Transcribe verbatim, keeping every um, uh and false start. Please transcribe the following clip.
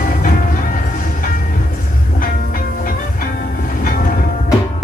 (no speech)